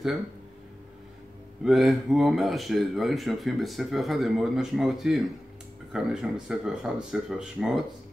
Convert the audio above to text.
והוא אומר שדברים שמופיעים בספר אחד הם מאוד משמעותיים. וכאן יש לנו בספר אחד, בספר שמות.